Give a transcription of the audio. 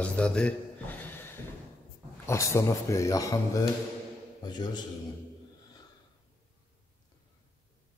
Ərazidədir. Astanovkaya yaxındır. Bax, görürsünüzmü?